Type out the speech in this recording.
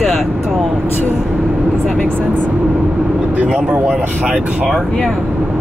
Does that make sense? The number one high car? Yeah.